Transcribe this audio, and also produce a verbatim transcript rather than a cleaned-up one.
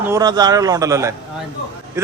നൂറിന് താഴെയുള്ള ഉണ്ടല്ലോ അല്ലേ?